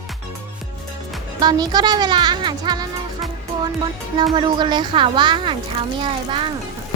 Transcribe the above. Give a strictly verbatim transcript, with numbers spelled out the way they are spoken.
ตอนนี้ก็ได้เวลาอาหารเช้าแล้วนะคะทุกคน เรามาดูกันเลยค่ะว่าอาหารเช้ามีอะไรบ้าง